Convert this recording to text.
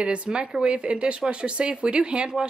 It is microwave and dishwasher safe. We do hand wash